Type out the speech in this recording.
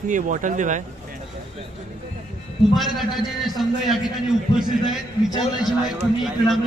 ये बॉटल दे भाई. कुमार गटाचे जे संघ या ठिकाणी उपस्थित आहेत, विचारल्याशिवाय कुणी क्रीडांगण.